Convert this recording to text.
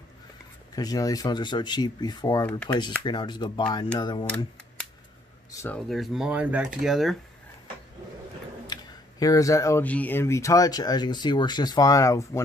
Because, you know, these phones are so cheap. Before I replace the screen, I'll just go buy another one. So there's mine back together. Here is that LG enV Touch. As you can see, works just fine. I went